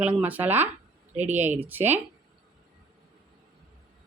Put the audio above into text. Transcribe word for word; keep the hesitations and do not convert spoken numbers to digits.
கிழங்கு மசாலா ரெடி ஆயிடுச்சு.